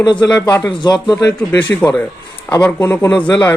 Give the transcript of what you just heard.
কোনো জেলায় পাটের যত্নটা একটু বেশি করে, আবার কোনো কোনো জেলায়।